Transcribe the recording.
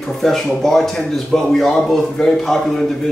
Professional bartenders, but we are both very popular individuals.